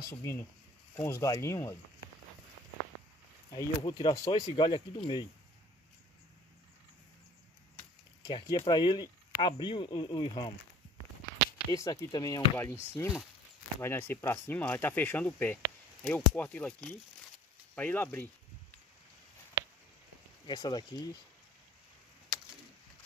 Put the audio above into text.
Subindo com os galhinhos, olha. Aí eu vou tirar só esse galho aqui do meio, que aqui é para ele abrir o ramo. Esse aqui também é um galho em cima, vai nascer para cima, vai tá fechando o pé. Aí eu corto ele aqui para ele abrir. Essa daqui.